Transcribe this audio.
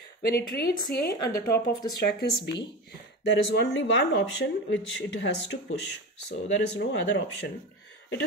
When it reads A and the top of the stack is B, there is only one option which it has to push. So there is no other option. It